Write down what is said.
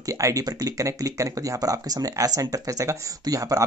ID पर click करें। Click करने के बाद यहाँ पर आपके सामने ऐसा इंटरफेस आएगा। तो यहाँ पर।